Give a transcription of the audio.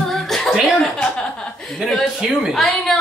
Damn it! You're gonna cue me. I know.